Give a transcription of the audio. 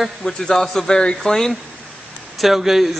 Which is also very clean. Tailgate is